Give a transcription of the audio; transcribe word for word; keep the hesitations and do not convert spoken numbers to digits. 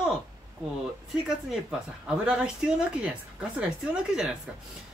こう生活にやっぱさ、油が必要なわけじゃないですか。ガスが必要なわけじゃないですか。